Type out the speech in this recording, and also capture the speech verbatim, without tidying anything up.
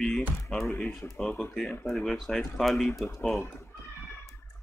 P R H dot org. Okay, enter the website kali dot org.